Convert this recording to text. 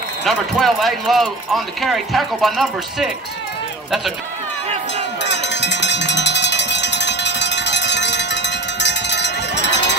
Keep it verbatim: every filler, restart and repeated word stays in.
Number twelve, Aiden Lowe on the carry, tackled by number six. That's a.